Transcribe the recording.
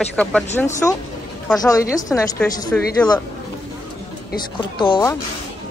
По джинсу. Пожалуй, единственное, что я сейчас увидела из крутого.